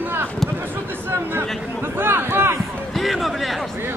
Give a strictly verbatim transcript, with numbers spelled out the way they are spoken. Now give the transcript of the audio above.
Дима, блядь!